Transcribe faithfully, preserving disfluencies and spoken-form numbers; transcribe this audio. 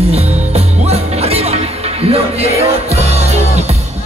Arriba. Lo quiero todo.